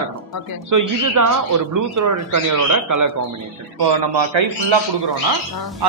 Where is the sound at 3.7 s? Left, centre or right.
Right.